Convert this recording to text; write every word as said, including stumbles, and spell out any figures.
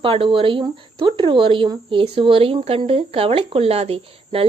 பாடுவோரையும் தூற்றுவோரையும் ஏசுவோரையும் கண்டு கவலை கொள்ளாதே.